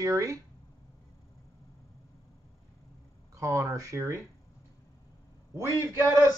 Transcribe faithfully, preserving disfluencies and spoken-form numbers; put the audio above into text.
Sheary. Conor Sheary. We've got a